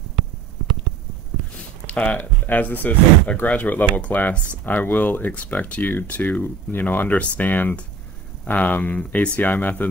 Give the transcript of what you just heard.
As this is a graduate level class, I will expect you to, understand ACI methods.